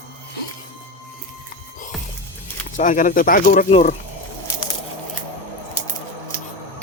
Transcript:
Saan ka nagtatago, Ragnor?